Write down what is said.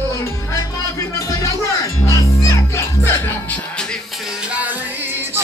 I Marvin, no say a word. A sucker. Said I'm shining till I reach.